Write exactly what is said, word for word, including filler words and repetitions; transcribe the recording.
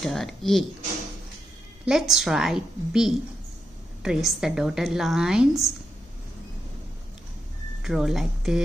Letter A. Let's write B. Trace the dotted lines. Draw like this.